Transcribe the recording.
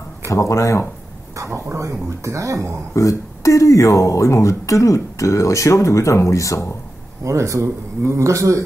タバコライオン。タバコライオン売ってないもん。売ってるよ。今売ってるって調べてくれたの、森さん。あれ、そう、昔の。